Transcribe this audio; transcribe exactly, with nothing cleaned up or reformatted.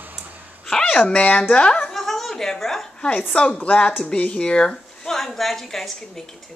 Hi, Amanda. Well, hello, Deborah. Hi, so glad to be here. Well, I'm glad you guys could make it today.